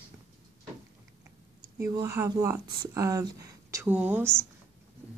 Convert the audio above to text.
You will have lots of tools.